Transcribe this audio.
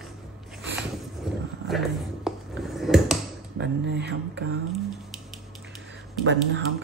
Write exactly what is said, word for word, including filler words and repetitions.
Bệnh này không có, bệnh không.